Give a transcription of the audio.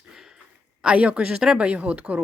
А якось ж треба його откоротити.